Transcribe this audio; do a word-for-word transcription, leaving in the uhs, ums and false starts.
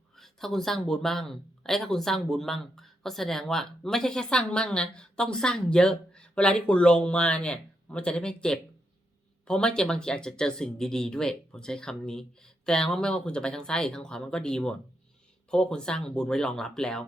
ถ้าคุณสร้างบุญบ้างไอ้ถ้าคุณสร้างบุญมั่งก็แสดงว่าไม่ใช่แค่สร้างมั่งนะต้องสร้างเยอะ เวลาที่คุณลงมาเนี่ย มันจะได้ไม่เจ็บ เพราะไม่เจ็บบางทีอาจจะเจอสิ่งดีๆด้วย ผมใช้คำนี้ แต่ว่าไม่ว่าคุณจะไปทางซ้ายหรือทางขวามันก็ดีหมด เพราะว่าคุณสร้างบุญไว้รองรับแล้ว